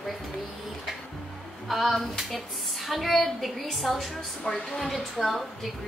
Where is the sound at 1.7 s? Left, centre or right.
Centre.